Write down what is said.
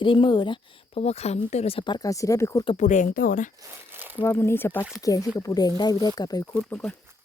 ได้มือนะ เพราะว่าขามเตอร์สปัดก็สิได้ไปขุดกับปูแดงต่อนะ เพราะว่าวันนี้สปัดสิแกงที่กับปูแดงได้ไปได้กลับไปขุดมาก่อน